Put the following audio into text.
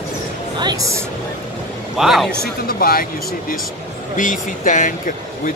Nice. Wow. When you sit on the bike, you see this beefy tank with